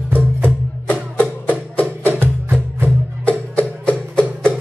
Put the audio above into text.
(no speech)